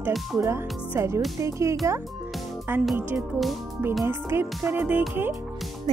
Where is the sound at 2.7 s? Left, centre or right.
Right.